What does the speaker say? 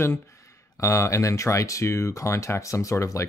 And then try to contact some sort of like